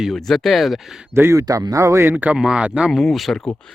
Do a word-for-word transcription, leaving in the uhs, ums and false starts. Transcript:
Зате дають там на воєнкомат, на мусорку.